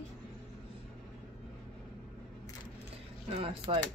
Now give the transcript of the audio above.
And it's like